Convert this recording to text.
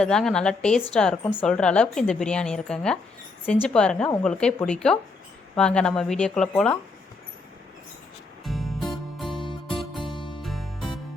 தாங்க நல்லா டேஸ்ட்டாக இருக்கும்னு சொல்கிற அளவுக்கு இந்த பிரியாணி இருக்குங்க. செஞ்சு பாருங்கள், உங்களுக்கே பிடிக்கும். வாங்க நம்ம வீடியோக்குள்ளே போகலாம்.